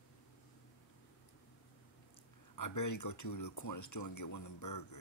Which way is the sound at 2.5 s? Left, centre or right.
Left.